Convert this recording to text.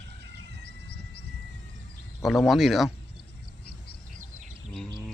Còn nấu món gì nữa không?